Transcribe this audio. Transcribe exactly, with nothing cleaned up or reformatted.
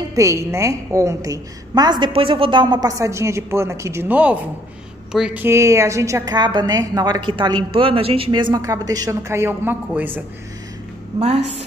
Limpei, né, ontem. Mas depois eu vou dar uma passadinha de pano aqui de novo, porque a gente acaba, né, na hora que tá limpando, a gente mesmo acaba deixando cair alguma coisa. Mas